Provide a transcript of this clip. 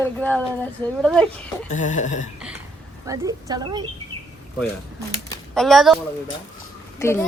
ഇവിടെ നോക്കി. മതി, ചടവായി. പോയാ?